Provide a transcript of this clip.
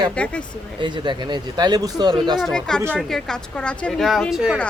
দেখাইছি ভাই। এই যে দেখেন, এই যে তাইলে বুঝতে পারবে কাস্টমার, খুবই সুন্দর কাজ করা আছে এবং প্রিন্ট করা।